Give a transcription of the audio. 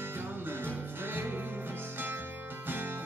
On their face.